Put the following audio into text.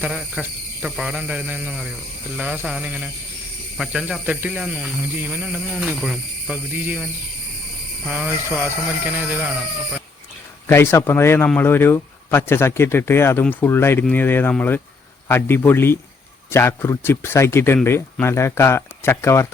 എത്ര കഷ്ടപ്പാടുണ്ടായിരുന്നെന്നറിയോ? എല്ലാ സാധനം ഇങ്ങനെ മച്ചാൻ ചത്തിട്ടില്ല എന്ന് തോന്നുന്നു, ജീവനുണ്ടെന്ന് തോന്നുന്നു ഇപ്പോഴും. പകുതി ജീവൻ ആ ശ്വാസം വലിക്കാനേ ഇത് കാണാം. അപ്പം ഗൈസ്, അപ്പം ദേ നമ്മളൊരു പച്ചച്ചക്ക ഇട്ടിട്ട് അതും ഫുൾ അരിഞ്ഞത് നമ്മൾ അടിപൊളി Jack fruit chips ആക്കിയിട്ടുണ്ട്. നല്ല ചക്ക വറുത്ത.